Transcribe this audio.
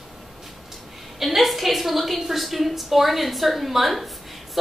In this case, we're looking for students born in certain months. So